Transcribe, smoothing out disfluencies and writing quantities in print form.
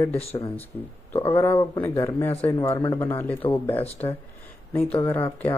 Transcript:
Disturbance की। तो अगर आप अपने घर में ऐसा इन्वायरमेंट बना ले तो वो बेस्ट है, नहीं तो अगर आपके।